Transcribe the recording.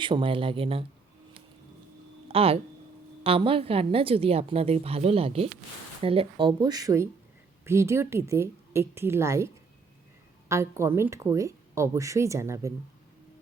সময় লাগে না। আর আমার রান্না যদি আপনাদের ভালো লাগে তাহলে অবশ্যই ভিডিওটিতে একটি লাইক আর কমেন্ট করে অবশ্যই জানাবেন।